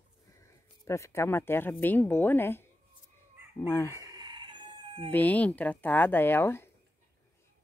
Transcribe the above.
Pra ficar uma terra bem boa, né? Uma bem tratada ela.